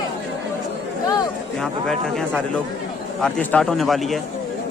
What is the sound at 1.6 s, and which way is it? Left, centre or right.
A man's voice, centre.